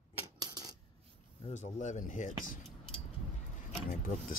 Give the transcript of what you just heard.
There's 11 hits. And I broke the